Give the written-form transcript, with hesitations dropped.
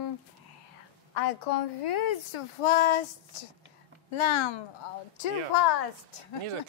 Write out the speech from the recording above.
I confused fast lamb too fast. Neither.